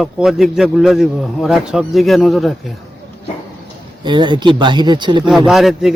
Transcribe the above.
দিক দিয়ে গুলো দিব, ওরা সব দিকে নজর রাখে। এরা কি বাহিরের ছেলে? হ্যাঁ, বাইরের থেকে।